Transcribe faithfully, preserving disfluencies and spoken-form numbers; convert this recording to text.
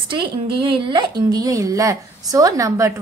இங்கேயும் இல்லை, இங்கேயும் இல்லை. ஸோ நம்ம.